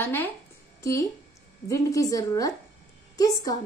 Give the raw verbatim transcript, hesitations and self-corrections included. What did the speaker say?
है कि विंड की जरूरत किस काम।